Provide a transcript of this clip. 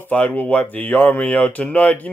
Fight will wipe the army out tonight. You